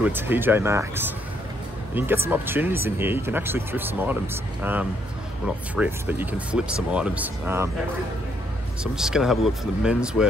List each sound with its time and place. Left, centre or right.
0.0 s speech: centre
8.8 s speech: centre